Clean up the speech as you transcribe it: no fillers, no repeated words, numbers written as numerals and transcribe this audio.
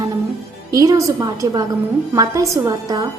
ఈరోజు పాఠ్యభాగము మత్తయి సువార్త.